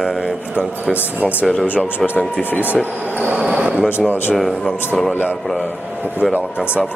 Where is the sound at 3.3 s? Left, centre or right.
Centre.